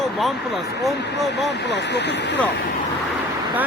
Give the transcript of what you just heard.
OnePlus 10 Pro, OnePlus 9 Pro. Ben